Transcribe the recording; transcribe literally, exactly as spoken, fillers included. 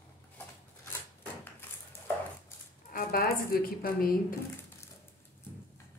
A base do equipamento.